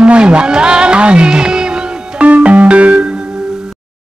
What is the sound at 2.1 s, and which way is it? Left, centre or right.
Music, right.